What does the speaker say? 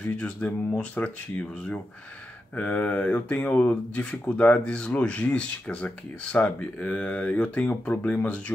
Vídeos demonstrativos, viu? Eu tenho dificuldades logísticas aqui, sabe? Eu tenho problemas de